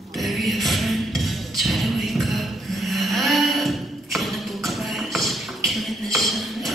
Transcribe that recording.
Bury a friend, try to wake up. Cannibal class, killing the sun.